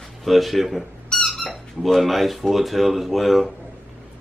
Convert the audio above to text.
Plus shipping. But a nice full tail as well.